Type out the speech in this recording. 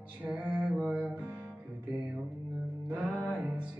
채워요. 그대 없는 나의.